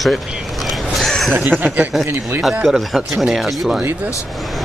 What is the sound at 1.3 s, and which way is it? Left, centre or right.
Speech, right.